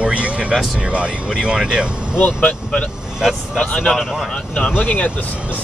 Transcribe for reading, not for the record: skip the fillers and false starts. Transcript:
Or you can invest in your body. What do you want to do? Well, but that's the bottom line. No, I'm looking at the